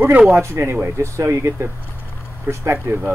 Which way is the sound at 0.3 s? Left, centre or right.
Right.